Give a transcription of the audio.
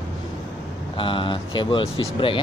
Kabel switch brake.